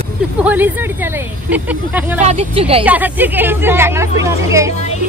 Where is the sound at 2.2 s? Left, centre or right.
Centre.